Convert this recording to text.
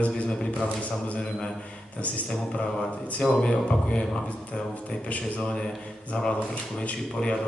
Väzby sme pripravení samozrejme ten systém upravovať. Cieľom je, opakujem, aby v tej pešej zóne zavládol trošku väčší poriadok.